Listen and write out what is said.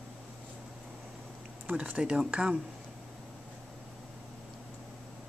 What if they don't come?